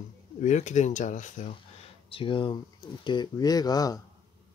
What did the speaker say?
왜 이렇게 되는지 알았어요. 지금 이렇게 위에가